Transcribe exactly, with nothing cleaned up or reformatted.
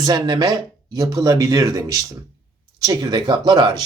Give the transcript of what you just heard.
Düzenleme yapılabilir demiştim. Çekirdek haklar hariç.